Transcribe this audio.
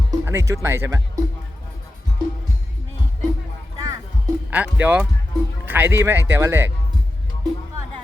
อันนี้จุดใหม่ใช่ไหม มีจ้า อ่ะเดี๋ยวขายดีไหมตั้งแต่วันแรก ก็ได้